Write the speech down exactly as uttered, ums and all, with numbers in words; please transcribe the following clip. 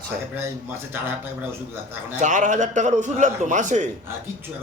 আগে প্রায় মাসে চার হাজার টাকা প্রায় ওষুধ লাগতো, এখন চার হাজার টাকার ওষুধ লাগতো মাসে? হ্যাঁ, কিচ্ছু।